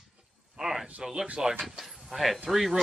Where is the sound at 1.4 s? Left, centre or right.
Centre.